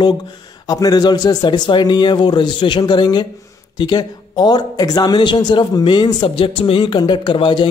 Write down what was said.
लोग अपने रिजल्ट से सेटिस्फाइड नहीं है वो रजिस्ट्रेशन करेंगे, ठीक है। और एग्जामिनेशन सिर्फ मेन सब्जेक्ट्स में ही कंडक्ट करवाए जाएंगे।